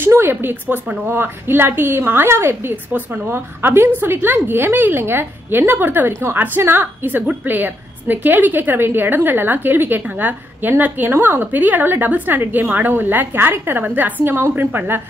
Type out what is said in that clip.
விஷ்ணுவை எப்படி எக்ஸ்போஸ் பண்ணுவோம், இல்லாட்டி மாயாவை எப்படி எக்ஸ்போஸ் பண்ணுவோம் அப்படின்னு சொல்லிட்டுலாம் கேமே இல்லைங்க. என்னை பொறுத்த வரைக்கும் Archana is a good player. இந்த கேள்வி கேட்கிற வேண்டிய இடங்கள் எல்லாம் கேள்வி கேட்டாங்க. எனக்கு என்னமோ அவங்க பெரிய அளவுல double standard game ஆடவும் இல்லை, கேரக்டரை வந்து அசிங்கமாவும் பிரிண்ட் பண்ணல.